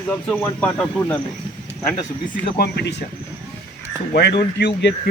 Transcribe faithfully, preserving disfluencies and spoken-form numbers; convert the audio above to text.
Is also one part of tournament. Understood? This is a competition. So why don't you get?